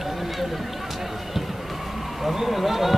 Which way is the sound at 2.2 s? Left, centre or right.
Centre.